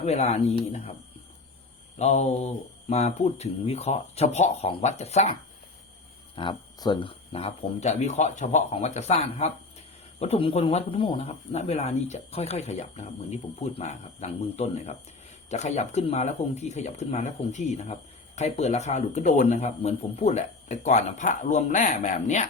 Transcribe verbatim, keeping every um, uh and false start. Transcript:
เวลานี้นะครับ เรามาพูดถึงวิเคราะห์เฉพาะของวัดจะสร้าง นะครับ ส่วนนะครับ ผมจะวิเคราะห์เฉพาะของวัดจะสร้างนะครับ วัตถุมงคลของวัดพุทธโมกนะครับ ณ เวลานี้จะค่อยๆขยับนะครับ เหมือนที่ผมพูดมาครับ ดังเบื้องต้นเลยครับ จะขยับขึ้นมาแล้วคงที่ขยับขึ้นมาแล้วคงที่นะครับ ใครเปิดราคาหลุดก็โดนนะครับ เหมือนผมพูดแหละ แต่ก่อนนะพระรวมแร่แบบเนี้ย